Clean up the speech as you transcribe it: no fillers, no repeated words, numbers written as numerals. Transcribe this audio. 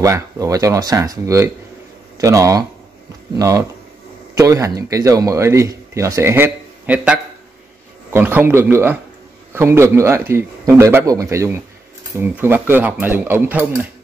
Vào rồi cho nó xả xuống dưới, cho nó trôi hẳn những cái dầu mỡ ấy đi thì nó sẽ hết tắc. Còn không được nữa thì lúc đấy bắt buộc mình phải dùng phương pháp cơ học là dùng ống thông này.